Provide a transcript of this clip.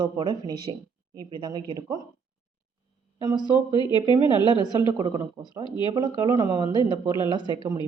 சோப்போட finishing இப்படி தாங்க இருக்கும். நம்ம சோப்பு எப்பயுமே நல்ல ரிசல்ட் கொடுக்கணுக்கோசரம் எவ்வளோக்கு எவ்வளோ நம்ம வந்து இந்த பொருளெல்லாம் சேர்க்க முடியும்.